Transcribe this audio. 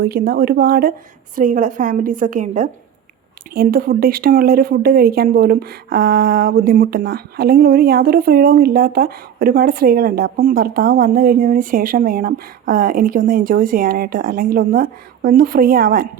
അനുഭവിക്കുന്ന ഒരുപാട് സ്ത്രീകൾ, ഫാമിലീസൊക്കെ ഉണ്ട്. എന്ത് ഫുഡ് ഇഷ്ടമുള്ളൊരു ഫുഡ് കഴിക്കാൻ പോലും ബുദ്ധിമുട്ടുന്ന, അല്ലെങ്കിൽ ഒരു യാതൊരു ഫ്രീഡവും ഇല്ലാത്ത ഒരുപാട് സ്ത്രീകളുണ്ട്. അപ്പം ഭർത്താവ് വന്നു കഴിഞ്ഞതിന് ശേഷം വേണം എനിക്കൊന്ന് എൻജോയ് ചെയ്യാനായിട്ട്, അല്ലെങ്കിൽ ഒന്ന് ഫ്രീ ആവാൻ.